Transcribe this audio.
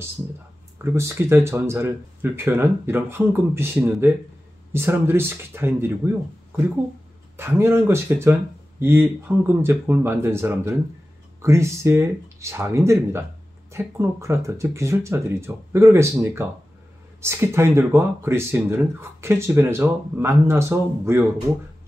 있습니다. 그리고 스키타의 전사를 표현한 이런 황금빛이 있는데 이 사람들이 스키타인들이고요. 그리고 당연한 것이겠지만 이 황금 제품을 만든 사람들은 그리스의 장인들입니다. 테크노크라트, 즉 기술자들이죠. 왜 그러겠습니까? 스키타인들과 그리스인들은 흑해 주변에서 만나서 무역을 하고